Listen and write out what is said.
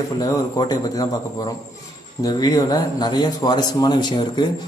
ஃபுல்லாகவே ஒரு கோட்டையை பற்றி தான் பார்க்க போகிறோம். இந்த வீடியோவில் நிறைய சுவாரஸ்யமான விஷயம் இருக்குது.